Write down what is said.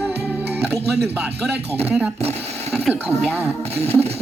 บวกเงิน1 บาทก็ได้ของ ได้รับ สุดของย่า